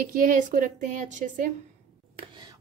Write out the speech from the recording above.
एक ये है, इसको रखते हैं अच्छे से।